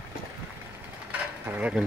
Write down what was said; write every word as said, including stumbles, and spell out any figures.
I reckon.